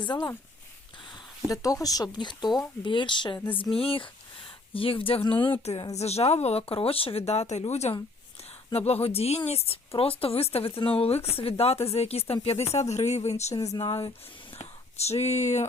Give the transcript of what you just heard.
Для того, щоб ніхто більше не зміг їх вдягнути. Зажабила, коротше, віддати людям на благодійність, просто виставити на OLX, віддати за якісь там 50 гривень, чи не знаю, чи.